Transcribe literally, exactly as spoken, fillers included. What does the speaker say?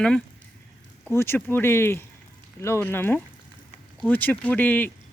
మనం కూచిపూడిలో ఉన్నాము. కూచిపూడి.